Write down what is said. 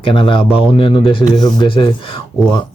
Canada বা অন্যান্য দেশে, যেসব দেশে।